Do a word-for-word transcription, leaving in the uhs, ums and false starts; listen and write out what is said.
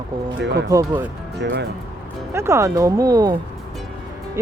제가요. 그 법을. 제가요. 그러니까 너무.